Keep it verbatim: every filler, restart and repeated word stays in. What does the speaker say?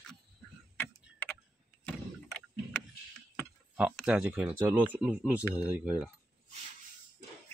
好，这样就可以了，只要露出露露出头就可以了。